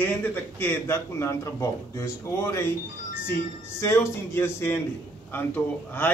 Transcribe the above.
Hende ta keda ku nan trabou. Dus ora si SEOS tin 10 hende, anto.